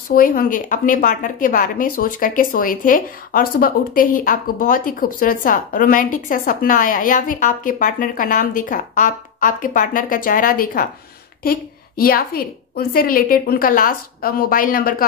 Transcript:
सोए होंगे, अपने पार्टनर के बारे में सोच करके सोए थे और सुबह उठते ही आपको बहुत ही खूबसूरत सा रोमांटिक सा सपना आया, या फिर आपके पार्टनर का नाम दिखा, आपके पार्टनर का चेहरा देखा, ठीक, या फिर उनसे रिलेटेड उनका last mobile number का।